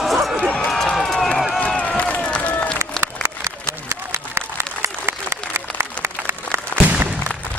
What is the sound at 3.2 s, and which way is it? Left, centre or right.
Applause, right.